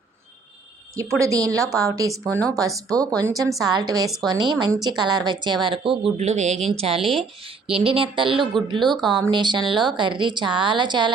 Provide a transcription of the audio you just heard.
ఇప్పుడు దీనిలో పావు టీ స్పూను పసుపు, కొంచెం సాల్ట్ వేసుకొని మంచి కలర్ వచ్చే వరకు గుడ్లు వేగించాలి. ఎండి నెత్తళ్ళు గుడ్లు కాంబినేషన్లో కర్రీ చాలా చాలా.